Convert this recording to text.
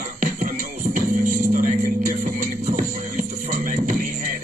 Her nose sniffing, she start acting different when the coke used to front like when they had it.